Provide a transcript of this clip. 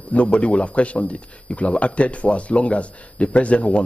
Nobody will have questioned it. He could have acted for as long as the president wanted.